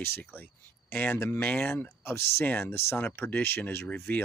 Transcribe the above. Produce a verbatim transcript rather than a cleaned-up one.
Basically. And the man of sin, the son of perdition, is revealed.